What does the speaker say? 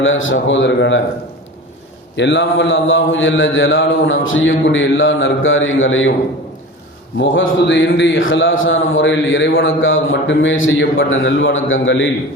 சகோதரர்களே, எல்லாம் வல்ல அல்லாஹு ஜல்ல ஜலாலுஹு நாம் செய்யக்கூடிய எல்லா நற்காரியங்களையும் முகஸ்துதியின்றி இஹ்லாஸான முறையில் இறைவனுக்காக மட்டுமே செய்யப்பட்ட நல்வணக்கங்களில்.